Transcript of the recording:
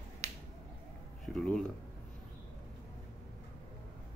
Tira o Lula.